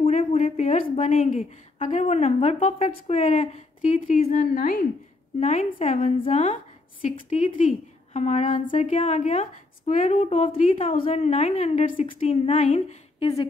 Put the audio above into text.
पूरे पूरे पेयर्स बनेंगे। अगर वो number perfect square है, 3 3 ज़ा 9, 9 7 ज़ा 63। हमारा आंसर क्या आ गया? Square root of 3969 is।